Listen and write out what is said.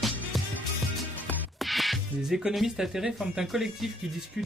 Les économistes atterrés forment un collectif qui discute.